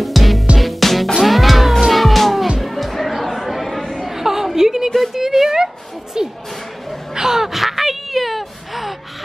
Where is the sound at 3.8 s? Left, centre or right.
Centre.